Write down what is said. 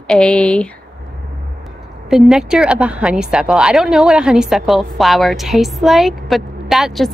The nectar of a honeysuckle. I don't know what a honeysuckle flower tastes like, but that just